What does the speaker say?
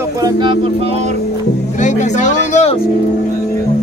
Por acá, por favor. 30 segundos.